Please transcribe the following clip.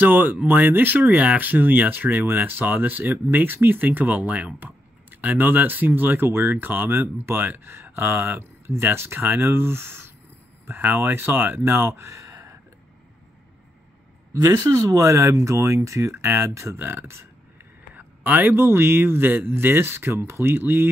So my initial reaction yesterday when I saw this, it makes me think of a lamp. I know that seems like a weird comment, but that's kind of how I saw it. Now, this is what I'm going to add to that. I believe that this completely